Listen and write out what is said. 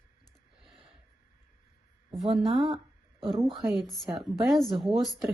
Вона рухається без гострих.